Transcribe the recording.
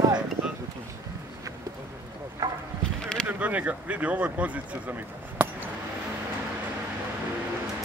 Idem do njega, vidi, ovo je pozicija za mikrofon.